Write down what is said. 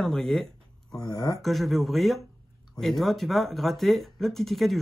Calendrier. Voilà. Que je vais ouvrir. Oui. Et toi, tu vas gratter le petit ticket du